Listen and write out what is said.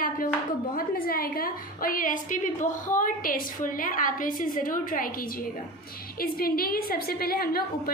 आप लोगों को बहुत मज़ा आएगा और ये रेसिपी भी बहुत टेस्टफुल है, आप लोग इसे ज़रूर ट्राई कीजिएगा। इस भिंडी की सबसे पहले हम लोग ऊपर